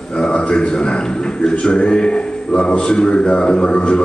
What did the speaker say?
attenzionando, che cioè la possibilità della congelazione.